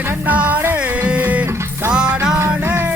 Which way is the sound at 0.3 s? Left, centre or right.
Right.